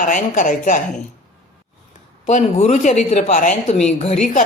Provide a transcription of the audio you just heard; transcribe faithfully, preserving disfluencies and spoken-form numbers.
पारायण करायचं आहे. पण गुरुचरित्र पारायण तुम्ही घरी करा.